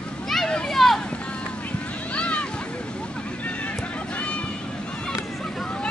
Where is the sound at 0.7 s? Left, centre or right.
Centre.